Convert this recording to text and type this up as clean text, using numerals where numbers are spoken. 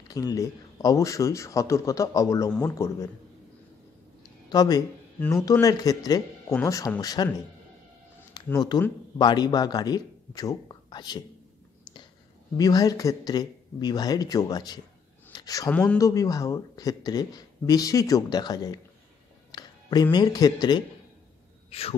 কিনলে অবশ্যই সতর্কতা অবলম্বন করবেন। তবে নূতনের ক্ষেত্রে কোনো সমস্যা নেই, নতুন বাড়ি বা গাড়ির যোগ আছে। বিবাহের ক্ষেত্রে বিবাহের যোগ আছে। সম্বন্ধ বিবাহের ক্ষেত্রে বেশি যোগ দেখা যায়। প্রেমের ক্ষেত্রে।